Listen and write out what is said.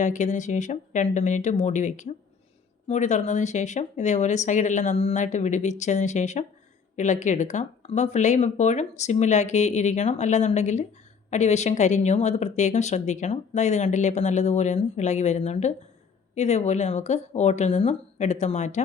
ആക്കിയതിന് ശേഷം 2 മിനിറ്റ് മൂടി വയ്ക്കാം. മൂടി തുറന്നതിന് ശേഷം ഇതേപോലെ സൈഡെല്ലാം നന്നായിട്ട് വിടുവിച്ചതിന് ശേഷം ഇളക്കിയെടുക്കാം. അപ്പോൾ ഫ്ലെയിം എപ്പോഴും സിമ്മിലാക്കി ഇരിക്കണം, അല്ലാന്നുണ്ടെങ്കിൽ അടിവശം കരിഞ്ഞും, അത് പ്രത്യേകം ശ്രദ്ധിക്കണം. അതായത് കണ്ടില്ലേ, ഇപ്പോൾ നല്ലതുപോലെ ഒന്ന് ഇളകി വരുന്നുണ്ട്. ഇതേപോലെ നമുക്ക് ഓട്ടിൽ നിന്നും എടുത്ത് മാറ്റാം.